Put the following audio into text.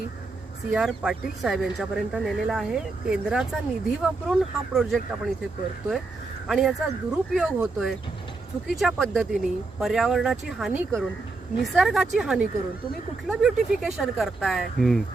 CR Patil साहेब यांच्यापर्यंत नेलेला आहे. केंद्राचा निधी वापरून हा प्रोजेक्ट आपण इथे करतोय आणि याचा दुरुपयोग होतोय चुकीच्या पद्धतीने, पर्यावरणाची हानी करून, निसर्गाची हानी करून. तुम्ही कुठलं ब्युटिफिकेशन करताय?